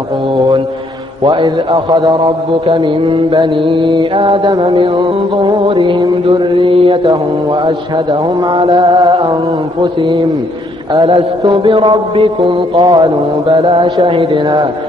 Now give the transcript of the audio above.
يتقون. وإذ أخذ ربك من بني آدم من ظهورهم ذريتهم وأشهدهم على أنفسهم ألست بربكم قالوا بلى شهدنا.